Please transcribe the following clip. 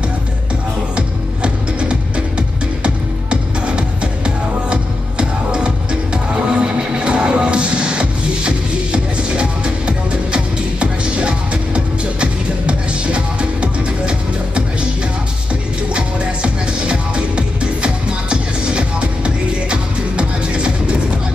Got that power. I got that power, power, power, power. Yeah, yes, y'all. Feeling funky fresh, y'all. Work to be the best, y'all. Work good under pressure. Been through all that stress, y'all. Get this off my chest, y'all. Lady, I can buy this.